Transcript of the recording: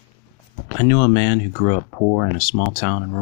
I knew a man who grew up poor in a small town in rural.